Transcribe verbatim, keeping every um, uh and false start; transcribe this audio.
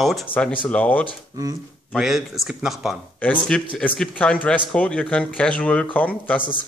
Seid nicht so laut. Mhm. Weil es gibt Nachbarn. Es gibt, es gibt keinen Dresscode, ihr könnt casual kommen, das ist